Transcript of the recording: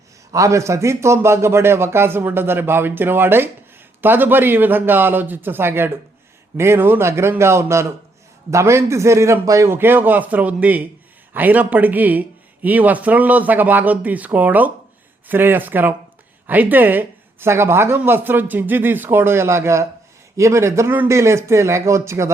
ఆమె సతీత్వం భంగపడే అవకాశం ఉండదని భావించిన వాడై తదుపరి ఈ విధంగా ఆలోచించసాగాడు. నేను నగ్నంగా ఉన్నాను. దమయంతి శరీరంపై ఒకే ఒక వస్త్రం ఉంది. అయినప్పటికీ ఈ వస్త్రంలో సగభాగం తీసుకోవడం శ్రేయస్కరం. అయితే సగభాగం వస్త్రం చించి తీసుకోవడం ఎలాగా? ఈమె నిద్ర నుండి లేస్తే లేకవచ్చు కదా.